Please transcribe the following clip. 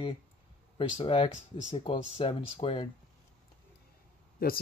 raised to x is equal to 7 squared. That's